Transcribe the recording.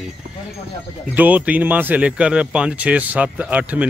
2-3 माह से लेकर 5, 6, 7, 8 महीने।